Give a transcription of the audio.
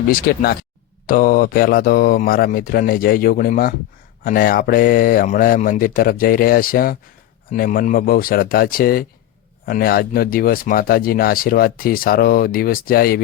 Biscuit નાખી. તો પહેલાં તો મારા મિત્રને જય જોગણીમાં. અને આપણે હમણાં મંદિર તરફ જઈ રહ્યા છીએ અને મનમાં બહુ શ્રદ્ધા છે અને આજનો દિવસ માતાજીના આશીર્વાદથી સારો દિવસ જાય એવી.